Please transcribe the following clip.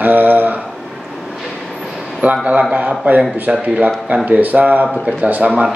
Langkah-langkah apa yang bisa dilakukan desa bekerja sama